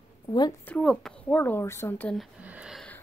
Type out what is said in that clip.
Went through a portal or something.